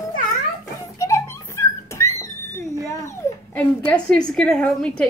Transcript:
Yeah. And guess who's gonna help me take